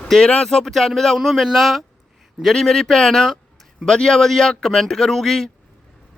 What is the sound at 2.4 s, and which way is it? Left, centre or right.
Speech, centre.